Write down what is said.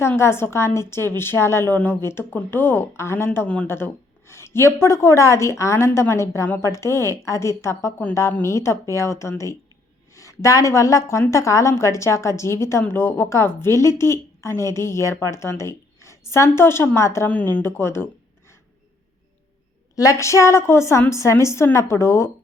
సుఖాన్నిచ్చే విషయాలలోనూ వెతుక్కుంటూ ఆనందం ఉండదు. ఎప్పుడు కూడా అది ఆనందమని భ్రమపడితే అది తప్పకుండా మీ తప్పే అవుతుంది. దానివల్ల కొంతకాలం గడిచాక జీవితంలో ఒక వెలితి అనేది ఏర్పడుతుంది. సంతోషం మాత్రం నిండుకోదు. లక్ష్యాల కోసం శ్రమిస్తున్నప్పుడు.